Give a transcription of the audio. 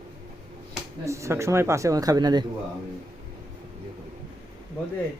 সবসময় পাশে আমার খাবি না দে। আমি ইয়ে করি। বলতে।